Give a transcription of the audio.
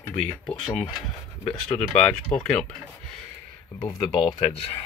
We put some bit of studded bar just poking up above the bolt heads.